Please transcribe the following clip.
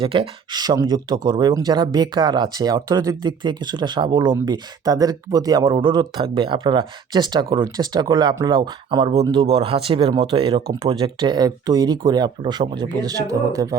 নিজেকে সংযুক্ত করবো। এবং যারা বেকার আছে, অর্থনৈতিক দিক থেকে কিছুটা স্বাবলম্বী, তাদের প্রতি আমার অনুরোধ থাকবে, আপনারা চেষ্টা করুন। চেষ্টা করলে আপনারাও আমার বন্ধু বর হাসিবের মতো এরকম প্রজেক্টে তৈরি করে আপনারা সমাজে প্রতিষ্ঠিত হতে পারেন।